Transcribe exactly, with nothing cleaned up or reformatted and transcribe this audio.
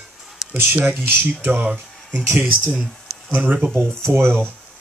A shaggy sheepdog encased in unrippable foil.